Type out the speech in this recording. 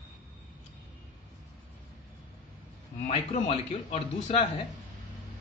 Micromolecule और दूसरा है।